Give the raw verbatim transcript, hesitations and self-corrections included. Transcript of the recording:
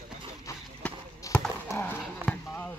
Madre.